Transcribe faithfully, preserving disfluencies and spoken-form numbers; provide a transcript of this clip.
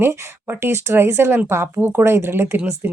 But ಇಷ್ಟು ರೈಸಲ್ಲಿ ನನ್ನ ಪಾಪು ಕೂಡ ಇದರಲ್ಲೇ ತಿನ್ನಿಸ್ತೀನಿ.